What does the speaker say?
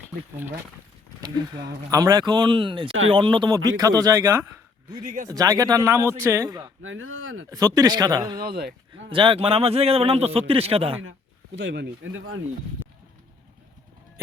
আমরা এখন একটি অন্যতম বিখ্যাত জায়গা, জায়গাটার নাম হচ্ছে 36 খাদা। যাই হোক, মানে আমরা যে জায়গাটার নাম তো 36 খাদা। কোথায় পানি? পানি।